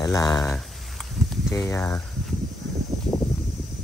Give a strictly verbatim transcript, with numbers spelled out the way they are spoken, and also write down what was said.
Là cái.